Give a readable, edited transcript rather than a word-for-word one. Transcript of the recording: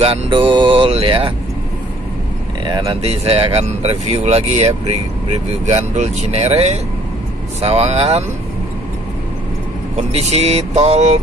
Gandul ya. Ya, nanti saya akan review lagi ya, review Gandul Cinere, Sawangan, kondisi tol.